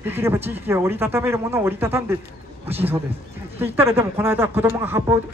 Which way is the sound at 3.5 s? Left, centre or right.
Centre.